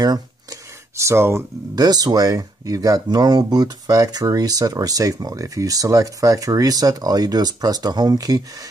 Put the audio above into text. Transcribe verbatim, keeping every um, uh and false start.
Here. So this way, you've got normal boot, factory reset, or safe mode. If you select factory reset, all you do is press the home key.